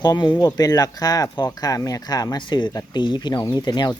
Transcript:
พอหมูบ่เป็นราคา พ่อค้าแม่ค้ามาซื้อก็ตีพี่น้อง มีแต่แนว